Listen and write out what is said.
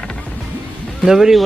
Nobody.